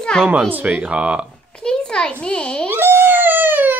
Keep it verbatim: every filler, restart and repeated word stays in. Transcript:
Come on, sweetheart. Please like me.